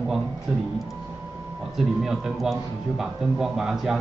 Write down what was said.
光这里，哦，这里没有灯光，我就把灯光把它加。